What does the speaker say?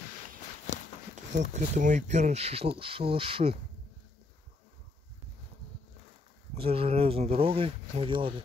Так, это мои первые шалаши. За железной дорогой мы делали.